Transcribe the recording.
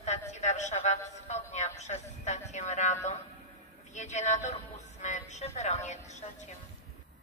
Stacji Warszawa Wschodnia przez stację Radom wjedzie na tor ósmy przy peronie trzecim.